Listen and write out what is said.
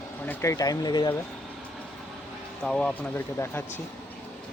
অনেকটাই টাইম লেগে যাবে, তাও আপনাদেরকে দেখাচ্ছি।